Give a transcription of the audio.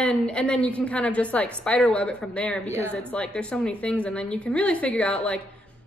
And then you can kind of just like spider web it from there, because it's like there's so many things, and then you can really figure out like